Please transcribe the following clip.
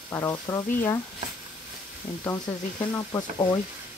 para otro día. Entonces dije, no, pues hoy.